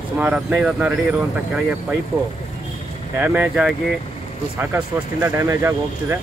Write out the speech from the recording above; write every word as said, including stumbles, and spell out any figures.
ಸುಮಾರು ಹದಿನೈದು ಹದಿನಾರು ಅಡಿ ಇರುವಂಥ ಕೆಳಗೆ ಪೈಪು ಡ್ಯಾಮೇಜ್ ಆಗಿ ಸಾಕಷ್ಟು ವರ್ಷದಿಂದ ಡ್ಯಾಮೇಜ್ ಆಗಿ ಹೋಗ್ತಿದೆ.